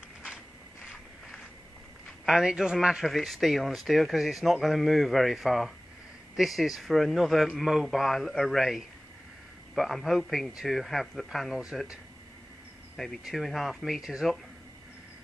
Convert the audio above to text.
And it doesn't matter if it's steel on steel because it's not going to move very far. This is for another mobile array, but I'm hoping to have the panels at maybe 2.5 meters up.